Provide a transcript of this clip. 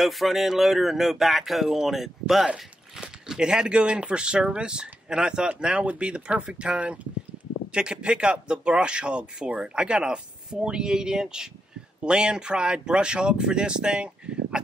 No front end loader and no backhoe on it, but it had to go in for service, and I thought now would be the perfect time to pick up the brush hog for it. I got a 48-inch Land Pride brush hog for this thing. I